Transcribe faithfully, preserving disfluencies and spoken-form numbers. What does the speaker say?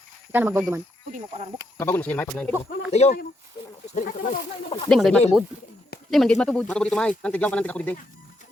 Ika na magbawag duman. Kabagon mo siya may pag nine. Ayo. Di man gid matubod. Di man gid matubod. Matubod dito may. Nantigyaw pa nantig ako digdi.